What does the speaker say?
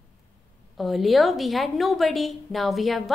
Earlier we had nobody. Now we have